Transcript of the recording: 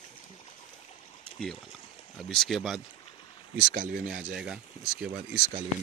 ये वाला। अब इसके बाद इस कालवे में आ जाएगा, इसके बाद इस कालवे में।